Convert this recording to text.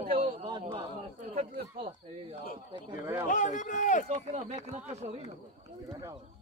Só que na Meca não Casalina.